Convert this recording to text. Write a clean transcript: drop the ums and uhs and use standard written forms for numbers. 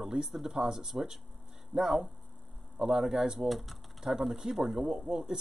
Release the deposit switch. Now, a lot of guys will type on the keyboard and go, well, it's